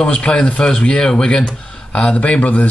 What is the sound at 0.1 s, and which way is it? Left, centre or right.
Speech, left.